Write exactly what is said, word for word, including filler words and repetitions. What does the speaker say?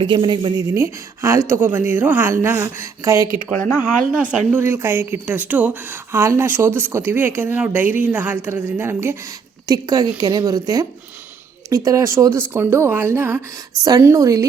ಅಡುಗೆ ಮನೆಗೆ ಬಂದಿದ್ದೀನಿ. ಹಾಲು ತೊಗೊಬಂದಿದ್ರು, ಹಾಲನ್ನ ಕಾಯಕ್ಕೆ ಇಟ್ಕೊಳ್ಳೋಣ. ಹಾಲನ್ನ ಸಣ್ಣ ಉರಿಲಿ ಕಾಯಕ್ಕೆ ಇಟ್ಟಷ್ಟು ಹಾಲನ್ನ ಶೋಧಿಸ್ಕೋತೀವಿ. ಯಾಕೆಂದರೆ ನಾವು ಡೈರಿಯಿಂದ ಹಾಲು ತರೋದ್ರಿಂದ ನಮಗೆ ತಿಕ್ಕಾಗಿ ಕೆನೆ ಬರುತ್ತೆ. ಈ ಥರ ಶೋಧಿಸ್ಕೊಂಡು ಹಾಲನ್ನ ಸಣ್ಣ ಉರಿಲಿ.